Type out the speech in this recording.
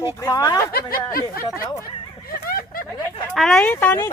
ขอ ไม่ได้กระเช้า อะไรตอนนี้